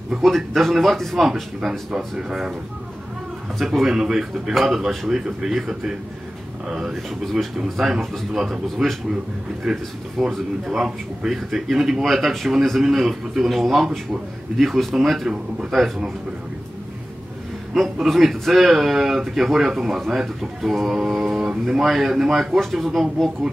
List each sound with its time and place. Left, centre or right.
0.2 s speech: centre
1.2 s a man's voice: centre
3.5 s speech: centre
3.8 s a man's voice: centre
7.8 s a man's voice: centre
18.0 s a man's voice: centre
22.6 s speech: centre